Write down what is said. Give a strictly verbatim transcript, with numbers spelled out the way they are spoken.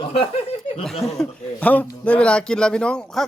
เอาได้เวลากินแล้วพี่น้องคัก.